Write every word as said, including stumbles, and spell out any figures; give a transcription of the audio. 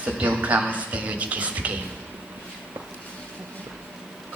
Сопілками стають кістки.